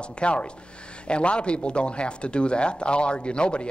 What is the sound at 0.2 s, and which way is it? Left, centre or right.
Speech, left.